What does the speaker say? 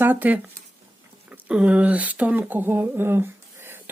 З тонкого.